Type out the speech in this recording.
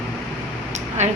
আর।